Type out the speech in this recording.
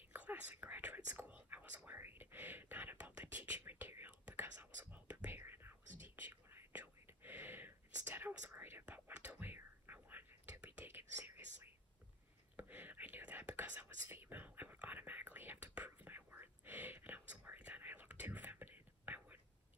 In class in graduate school, I was worried, not about the teaching material, because I was well prepared and I was teaching what I enjoyed. Instead, I was worried about what to wear. I wanted to be taken seriously. I knew that because I was female, I would automatically have to prove my worth, and I was worried that I looked too feminine. I would.